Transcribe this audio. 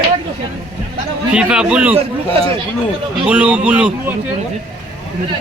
FIFA blue blue blue.